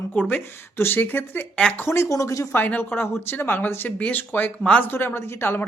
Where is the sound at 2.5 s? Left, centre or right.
Left.